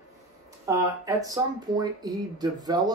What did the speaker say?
At some point, he developed.